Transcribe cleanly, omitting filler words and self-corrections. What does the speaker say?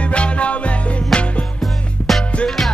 Run away.